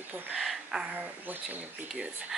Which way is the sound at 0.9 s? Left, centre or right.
Right.